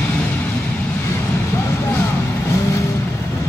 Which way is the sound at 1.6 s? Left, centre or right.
Left.